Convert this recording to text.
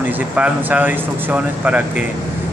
Municipal nos ha dado instrucciones para que